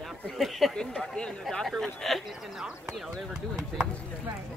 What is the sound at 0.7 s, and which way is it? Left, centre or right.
Speech, centre.